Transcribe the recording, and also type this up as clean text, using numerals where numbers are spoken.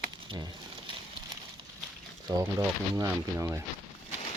นี่ สองดอกงามๆ พี่น้องเอ้ย